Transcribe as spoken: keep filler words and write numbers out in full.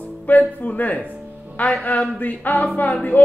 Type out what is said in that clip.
Faithfulness. I am the Alpha and the.